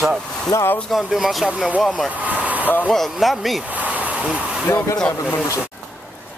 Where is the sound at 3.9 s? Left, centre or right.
Right.